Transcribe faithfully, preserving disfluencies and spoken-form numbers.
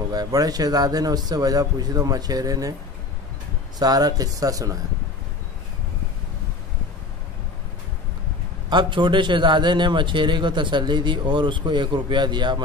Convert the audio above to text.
हो गए। बड़े शहजादे ने उससे वजह पूछी तो मछेरे ने सारा किस्सा सुनाया। अब छोटे शहजादे ने मछेरे को तसल्ली दी और उसको एक रुपया दिया।